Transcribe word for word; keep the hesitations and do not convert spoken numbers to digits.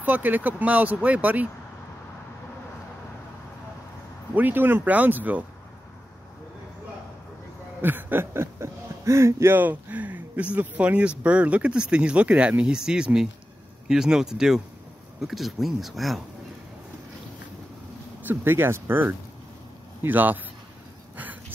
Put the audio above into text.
Fucking a couple miles away, buddy. What are you doing in Brownsville? Yo, this is the funniest bird. Look at this thing. He's looking at me. He sees me. He doesn't know what to do. Look at his wings. Wow. It's a big ass bird. He's off.